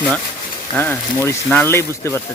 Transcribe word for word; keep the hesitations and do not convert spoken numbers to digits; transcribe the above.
না, হ্যাঁ, মরিচ নাড়লেই বুঝতে পারতেছি।